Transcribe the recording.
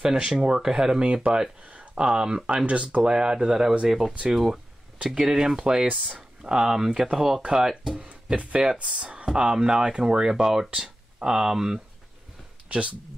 Finishing work ahead of me, but I'm just glad that I was able to get it in place, get the hole cut. It fits. Now I can worry about just